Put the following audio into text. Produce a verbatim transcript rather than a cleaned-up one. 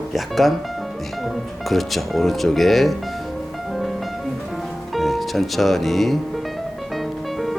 약간 네, 그렇죠. 오른쪽에 네, 천천히.